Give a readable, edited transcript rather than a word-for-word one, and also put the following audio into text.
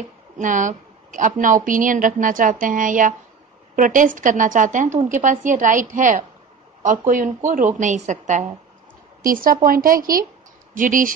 अपना ओपिनियन रखना चाहते हैं या प्रोटेस्ट करना चाहते हैं तो उनके पास ये राइट है और कोई उनको रोक नहीं सकता है। तीसरा पॉइंट है कि जुडिशियल।